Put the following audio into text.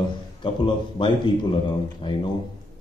Couple of my people around, I know.